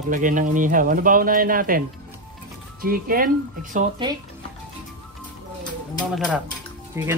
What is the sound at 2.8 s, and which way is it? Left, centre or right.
Speech, right.